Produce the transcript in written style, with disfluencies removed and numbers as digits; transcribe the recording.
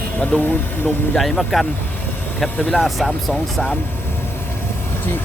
มาดูหนุ่มใหญ่มากัน แคทเทอร์พิล่า323 G.